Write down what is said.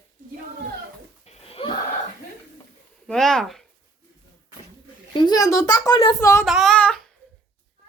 뭐야? 김수현, 너 딱 걸렸어. 나와.